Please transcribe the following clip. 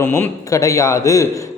கிடையாது.